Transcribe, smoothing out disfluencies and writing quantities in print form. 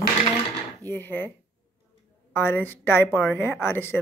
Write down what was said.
है, ये है RS type R है, RS।